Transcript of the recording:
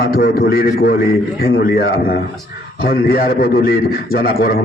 মাথো ধূলিৰ কুঁৱলী, হেঙুলীয়া আভা। সন্ধিয়াৰ পদূলিত জোনাকৰ।